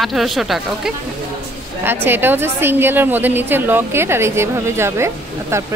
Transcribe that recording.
1800 টাকা। ওকে, আচ্ছা এটা হচ্ছে সিঙ্গেলের মধ্যে, নিচে লকেট আর এই যেভাবে যাবে, আর তারপরে।